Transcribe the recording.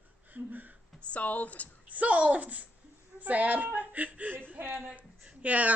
Solved. Solved! Sad. It panicked. Yeah.